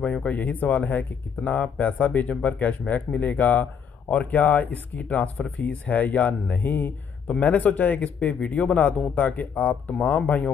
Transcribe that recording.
भाइयों का यही सवाल है कि कितना पैसा भेजने पर कैशबैक मिलेगा और क्या इसकी ट्रांसफ़र फ़ीस है या नहीं। तो मैंने सोचा है कि इस पर वीडियो बना दूं ताकि आप तमाम भाइयों।